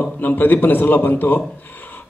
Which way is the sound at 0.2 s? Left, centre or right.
Left.